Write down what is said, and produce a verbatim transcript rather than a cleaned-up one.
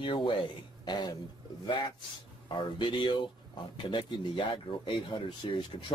Your way. And that's our video on connecting the iGrow eight hundred series control.